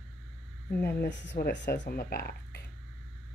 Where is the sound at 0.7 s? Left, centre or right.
Left.